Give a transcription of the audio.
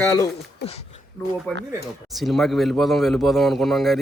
నువ్వు పని నేను. సినిమాకి వెళ్ళిపోదాం వెళ్ళిపోదాం అనుకున్నాం కానీ.